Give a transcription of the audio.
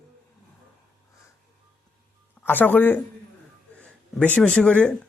আশা করি বেশি বেশি করে।